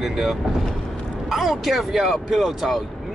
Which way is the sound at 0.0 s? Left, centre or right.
Centre.